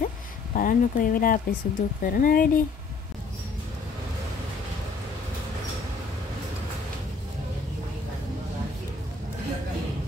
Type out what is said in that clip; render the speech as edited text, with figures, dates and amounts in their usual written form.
බලන්නකෝ ඒ වෙලාව අපේ සුදු කරන වැඩේ.